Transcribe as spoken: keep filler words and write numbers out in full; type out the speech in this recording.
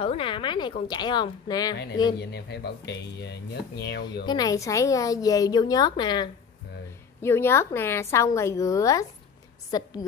Thử nè, máy này còn chạy không nè? Máy này là gì anh em phải bảo trì nhớt nheo vô. Cái này sẽ về vô nhớt nè. Ừ. Vô nhớt nè, xong rồi rửa xịt.